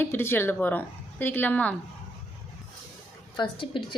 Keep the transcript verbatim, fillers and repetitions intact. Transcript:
பிரித்து எழுத போகிறோம். பிரிக்கலாமா? ஃபஸ்ட்டு பிரித்து.